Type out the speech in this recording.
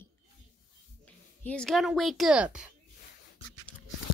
He's gonna wake up.